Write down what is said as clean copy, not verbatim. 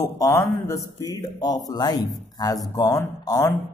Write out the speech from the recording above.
On the speed of life has gone on.